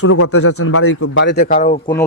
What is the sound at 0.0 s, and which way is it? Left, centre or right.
Speech, left.